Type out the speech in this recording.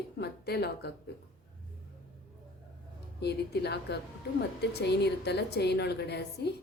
ಮತ್ತೆ ಲಾಕ್ ಹಾಕಬೇಕು. ಈ ರೀತಿ ಲಾಕ್ ಹಾಕ್ಬಿಟ್ಟು ಮತ್ತೆ ಚೈನ್ ಇರುತ್ತಲ್ಲ, ಚೈನ್ ಒಳಗಡೆ ಹಾಸಿ.